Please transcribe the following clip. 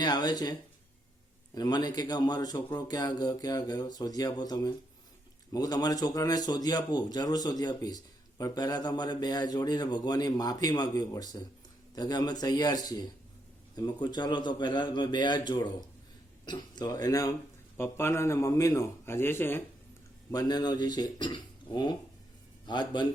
આવે છે અને મને કહે કે અમારો છોકરો ક્યાં ગયો, ક્યાં ગયો, શોધી આપો તમે. મેં કહું, તમારા છોકરાને શોધી આપું, જરૂર શોધી આપીશ, પણ પહેલાં તમારે બે હાથ જોડીને ભગવાનની માફી માગવી પડશે. તો કે અમે તૈયાર છીએ. તો મેં કહું, ચલો, તો પહેલાં તમે બે હાથ જોડો. તો એના પપ્પાનો અને મમ્મીનો આ જે છે બંનેનો જે છે હું હાથ બંધ.